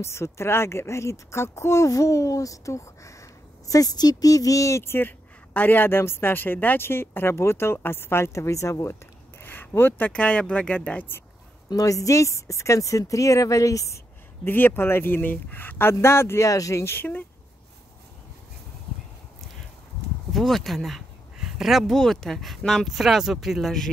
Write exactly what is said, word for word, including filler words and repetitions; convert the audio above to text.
С утра говорит, какой воздух, со степи ветер. А рядом с нашей дачей работал асфальтовый завод. Вот такая благодать. Но здесь сконцентрировались две половины. Одна для женщины. Вот она, работа. Нам сразу предложили.